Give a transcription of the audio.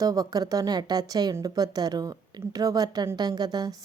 ఒక్కరితోనే attach అయి ఉండిపోతారు. Introvert అంటాం కదా.